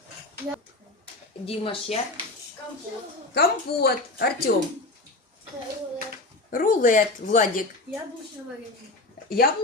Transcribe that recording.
Діма ще? Компот. Компот. Артем. Рулет. Рулет. Владик. Яблучне варення. Яблучко.